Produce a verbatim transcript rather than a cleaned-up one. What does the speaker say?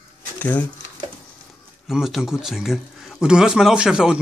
Gell? Dann muss dann gut sein, gell? Und du hörst meinen Aufschreiber da unten.